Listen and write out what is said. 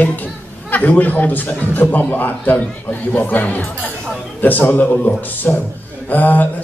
Who would hold a snake? Look at Mum like that. Don't. You are grounded. Let's have a little look. So,